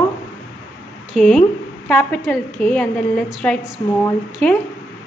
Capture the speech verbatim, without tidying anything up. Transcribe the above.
King, capital K, and then let's write small k.